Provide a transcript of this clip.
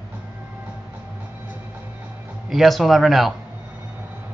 I guess we'll never know.